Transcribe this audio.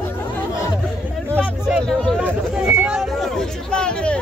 El padre se enamoró.